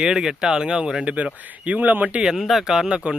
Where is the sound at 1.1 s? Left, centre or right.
Right.